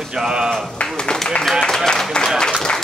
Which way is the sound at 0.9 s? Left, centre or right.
Left.